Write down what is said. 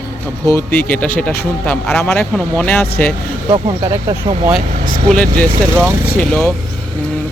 ভৌতিক এটা সেটা শুনতাম। আর আমার এখনও মনে আছে তখনকার একটা সময় স্কুলের ড্রেসের রং ছিল।